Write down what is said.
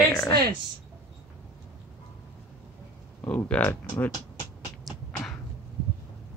Fix this. Oh god, what?